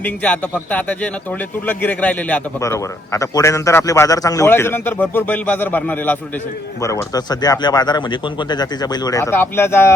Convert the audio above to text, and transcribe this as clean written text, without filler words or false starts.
एंडिंगचे आता फक्त आता जे ना थोडे तुरळक गिरेक राहिलेले आता फक्त. बरोबर. आता पोळ्यानंतर आपले बाजार चांगले उठतील. पोळ्याच्या नंतर भरपूर बैल बाजार भरणार आहे लासूर स्टेशन. बरोबर. तर सध्या आपल्या बाजारामध्ये कोणकोणत्या जातीच्या बैलजोड्या येतात? आता आपल्या.